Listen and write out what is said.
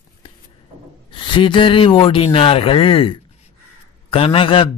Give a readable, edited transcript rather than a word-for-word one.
சிதறி ஓடினார்கள். கனக.